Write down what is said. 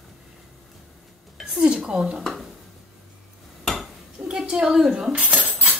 Sıcacık oldu. Şimdi kepçeyi alıyorum.